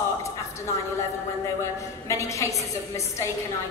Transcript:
After 9/11, when there were many cases of mistaken